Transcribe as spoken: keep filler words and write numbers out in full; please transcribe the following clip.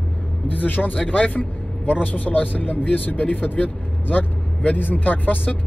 Und diese Chance ergreifen, weil Rasul sallallahu alaihi wasallam, wie es überliefert wird, sagt, wer diesen Tag fastet,